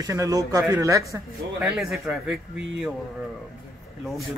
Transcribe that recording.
है, लोग काफ़ी रिलैक्स हैं। पहले से ट्रैफिक भी और लोग जो।